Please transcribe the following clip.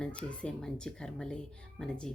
చేసే మంచి కర్మలే మన జీవితం.